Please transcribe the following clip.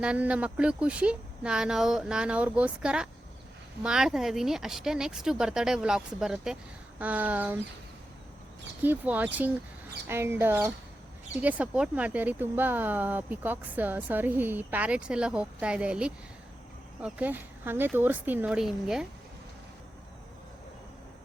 ನನ್ನ ಮಕ್ಕಳು ಖುಷಿ, ನಾನು ಅವ್ರಿಗೋಸ್ಕರ ಮಾಡ್ತಾಯಿದ್ದೀನಿ ಅಷ್ಟೇ. Next birthday vlogs ಬರುತ್ತೆ. Keep watching and ಹೀಗೆ ಸಪೋರ್ಟ್ ಮಾಡ್ತಾಯಿರಿ. ತುಂಬ ಪಿಕಾಕ್ಸ್, ಸಾರಿ, ಪ್ಯಾರೆಟ್ಸ್ ಎಲ್ಲ ಹೋಗ್ತಾ ಇದೆ ಇಲ್ಲಿ. ಓಕೆ, ಹಾಗೆ ತೋರಿಸ್ತೀನಿ ನೋಡಿ ನಿಮಗೆ.